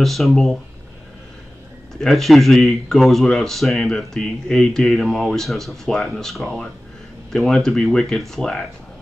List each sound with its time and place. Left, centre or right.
0.0 s speech: centre
2.0 s speech: centre